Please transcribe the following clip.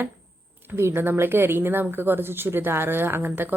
വീണ്ടും നമ്മൾ കയറി. ഇനി നമുക്ക് കുറച്ച് ചുരിദാർ അങ്ങനത്തെ.